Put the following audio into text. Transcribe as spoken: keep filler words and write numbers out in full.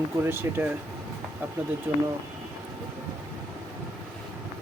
করে সেটা আপনাদের জন্য।